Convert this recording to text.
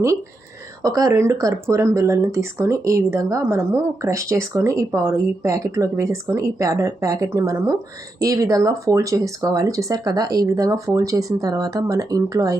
ఒక 2 కర్పూరం బిళ్ళల్ని తీసుకొని ఈ విధంగా మనము క్రష్ చేసుకొని ఈ ప్యాకెట్లోకి వేసేసుకొని ఈ ప్యాకెట్ని మనము ఈ విధంగా ఫోల్డ్ చేసుకోవాలి. చూసారు కదా, ఈ విధంగా ఫోల్డ్ చేసిన తర్వాత మన ఇంట్లో.